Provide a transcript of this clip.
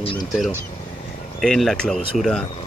Mundo entero en la clausura.